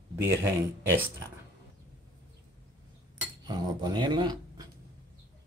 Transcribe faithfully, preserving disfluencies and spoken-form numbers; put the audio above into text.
Virgen extra. Vamos a ponerla.